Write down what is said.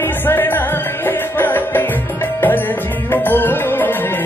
शरणा में बाटे हर जीव बोले।